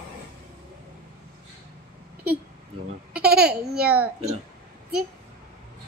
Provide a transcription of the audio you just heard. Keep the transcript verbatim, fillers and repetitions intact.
Nhiều không? Nhiều. Thế nào?